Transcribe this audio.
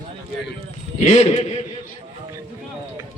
7.